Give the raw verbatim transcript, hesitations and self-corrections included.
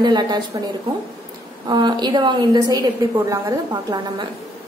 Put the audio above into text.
Attach பண்ணியிருக்கோம். இதை வாங்க இந்த சைடு எப்படி போடலாங்கிறத பார்க்கலாம் நம்ம.